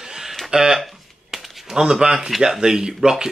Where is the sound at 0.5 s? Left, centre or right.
Centre.